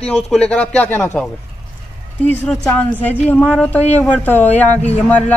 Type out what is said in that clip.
उसको लेकर आप क्या कहना चाहोगे? तीसरो चांस है जी हमारा तो। एक बार तो यहाँ की हमारे।